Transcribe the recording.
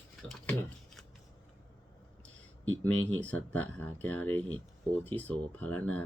Imehi sattahākārehi odhiso pharaṇā.